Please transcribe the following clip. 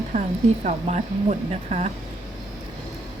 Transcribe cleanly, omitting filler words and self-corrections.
ทางที่กล่าวมาทั้งหมดนะคะ